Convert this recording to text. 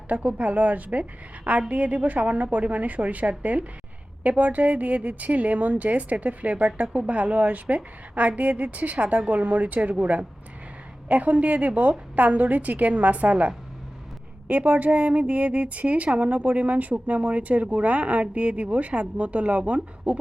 খুব ভালো আসবে। আর দিয়ে দিব সামান্য পরিমাণে সরিষার তেল। এ পর্যায়ে দিয়ে দিচ্ছি লেমন জেস্ট, এতে ফ্লেভারটা খুব ভালো আসবে। আর দিয়ে দিচ্ছি সাদা গোলমরিচের গুঁড়া। এখন দিয়ে দিব তান্দুরি চিকেন মাসালা। এ পর্যায়ে আমি দিয়ে দিচ্ছি সামান্য পরিমাণ শুকনা মরিচের গুঁড়া আর দিয়ে দিব স্বাদ মতো লবণ।